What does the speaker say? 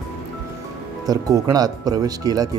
तर कोकणात प्रवेश केला.